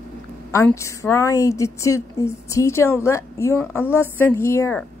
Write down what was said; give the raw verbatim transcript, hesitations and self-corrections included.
I'm trying to, to teach a le- you a lesson here.